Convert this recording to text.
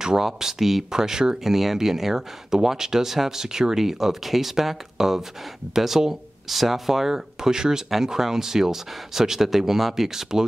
Drops the pressure in the ambient air. The watch does have security of caseback, of bezel, sapphire, pushers, and crown seals, such that they will not be explosive.